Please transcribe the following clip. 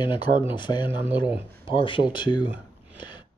Being a Cardinal fan, I'm a little partial to